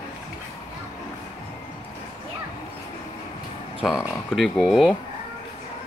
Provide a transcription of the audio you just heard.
자, 그리고.